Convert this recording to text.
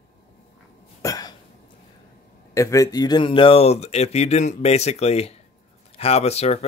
If you didn't know, if you didn't basically have a surface.